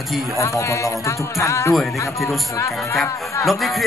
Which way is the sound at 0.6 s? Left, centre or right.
Left.